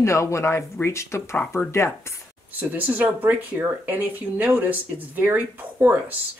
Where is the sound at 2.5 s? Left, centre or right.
Right.